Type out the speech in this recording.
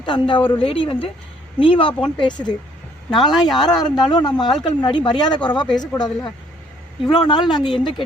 அந்த ஒரு லேடி வந்து நீ வா போன்னு பேசுது. நான்லாம் யாராக இருந்தாலும் நம்ம ஆட்கள் முன்னாடி மரியாதை குறைவாக பேசக்கூடாதுல்ல. இவ்வளோ நாள் நாங்கள் எந்த